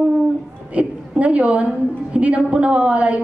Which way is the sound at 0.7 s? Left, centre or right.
Right.